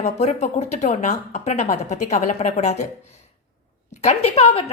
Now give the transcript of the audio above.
நம்ம பொறுப்பை கொடுத்துட்டோம்னா அப்புறம் நம்ம அதை பற்றி கவலைப்படக்கூடாது. கண்டிப்பாக அவர்.